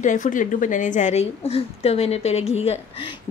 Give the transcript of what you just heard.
Dry fruit Laddu बनाने जा रही हूँ। तो मैंने पहले घी।